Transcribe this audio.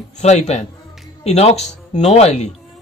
Fry pan Inox no oily.